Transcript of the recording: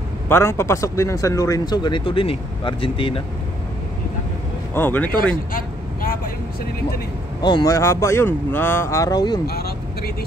Parang papasok din ng San Lorenzo, ganito din eh, Argentina. Oh, ganito rin. At mahaba yung sanilim dyan eh. Oh, may haba yun, na araw yun. Araw, 3 days.